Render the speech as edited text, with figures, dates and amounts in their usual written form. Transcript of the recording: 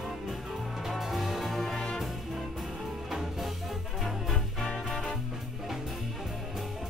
(no speech)